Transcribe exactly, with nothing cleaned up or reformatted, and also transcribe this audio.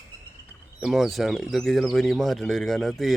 മോശമാണ്. ഇതൊക്കെ ചിലപ്പോൾ എനിക്ക് മാറ്റേണ്ടി വരും, കാരണം അത്.